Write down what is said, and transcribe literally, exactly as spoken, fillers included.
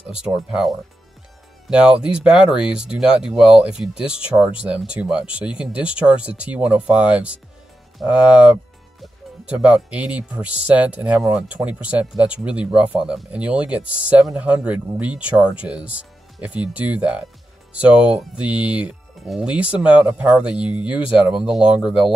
Of stored power. Now, these batteries do not do well if you discharge them too much. So you can discharge the T one oh fives uh, to about eighty percent and have them on twenty percent, but that's really rough on them. And you only get seven hundred recharges if you do that. So the least amount of power that you use out of them, the longer they'll